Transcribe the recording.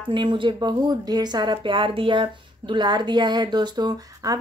आपने मुझे बहुत ढेर सारा प्यार दिया, दुलार दिया है दोस्तों। आप।